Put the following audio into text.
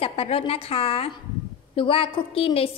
สับปะรดนะคะ หรือว่าคุกกี้ใน